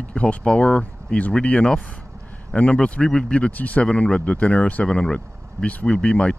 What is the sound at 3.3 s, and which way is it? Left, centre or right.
Speech, left.